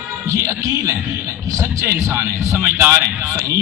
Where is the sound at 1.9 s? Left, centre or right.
Right.